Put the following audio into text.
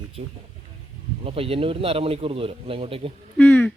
നമ്മളെ പയ്യന്നൂരിൽ നിന്ന് അരമണിക്കൂർ ദൂരം അല്ല ഇങ്ങോട്ടേക്ക്.